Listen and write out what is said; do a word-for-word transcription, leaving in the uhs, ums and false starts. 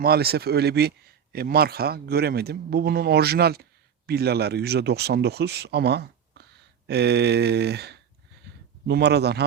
Maalesef öyle bir e, marka göremedim. Bu bunun orijinal bilyaları yüzde doksan dokuz ama e, numaradan.